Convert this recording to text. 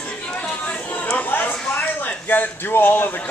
Less violent. You gotta do all of the.